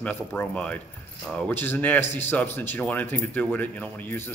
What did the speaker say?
Methyl bromide, which is a nasty substance. You don't want anything to do with it. You don't want to use this.